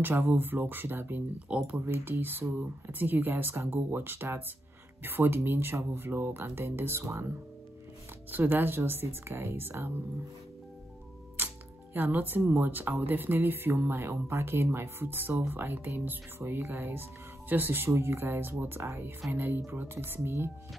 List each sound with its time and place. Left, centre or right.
0.0 s speech: right
1.5 s speech: centre
1.9 s speech: right
8.3 s speech: right
11.3 s music: right
12.4 s speech: right